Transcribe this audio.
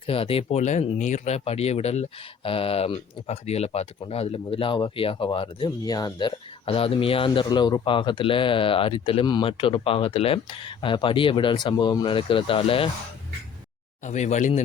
அதே போல் நீர்ற படிய விடல் பகுதிகளை பார்த்துக்கொண்டு அதில் முதலாவது வகையாக வாரது மியாந்தர். அதாவது மியாந்தரில் ஒரு பாகத்தில் அரித்தலும் மற்றொரு பாகத்தில் படிய விடல் சம்பவம் நடக்கிறதால அவை வழிந்து.